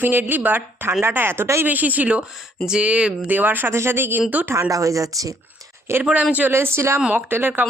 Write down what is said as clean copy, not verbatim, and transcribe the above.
Definitely, but ঠান্ডাটা এতটাই বেশি ছিল যে দেওয়ার সাথে সাথেই কিন্তু ঠান্ডা হয়ে যাচ্ছে। এরপরে আমি চলে এসেছিলাম মকটেলের।